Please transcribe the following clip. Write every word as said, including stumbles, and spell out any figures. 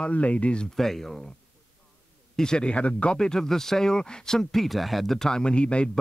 Lady's veil. He said he had a gobbet of the sail Saint Peter had the time when he made.